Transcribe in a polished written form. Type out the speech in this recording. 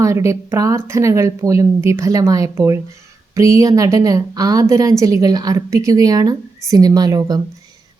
പ്രാർത്ഥനകൾ പോലും വിഫലമായപ്പോൾ പ്രിയ നടന് ആദരാഞ്ജലികൾ അർപ്പിക്കുകയാണ് സിനിമാ ലോകം.